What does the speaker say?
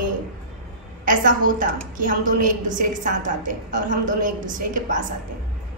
ऐसा होता कि हम दोनों एक दूसरे के साथ आते और हम दोनों एक दूसरे के पास आते।